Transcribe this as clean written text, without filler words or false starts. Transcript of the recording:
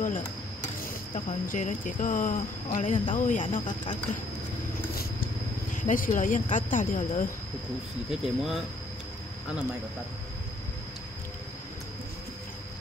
Lợ tao còn chơi nó chỉ có ở lấy thằng tao giả nó cả cả cơ đấy chỉ là những cá ta liều lợ. Cụ xì thế chị mua ăn là mày có tắt.